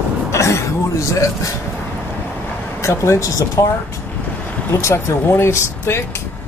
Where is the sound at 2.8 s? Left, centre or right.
Left.